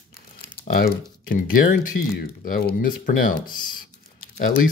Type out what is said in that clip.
I can guarantee you that I will mispronounce at least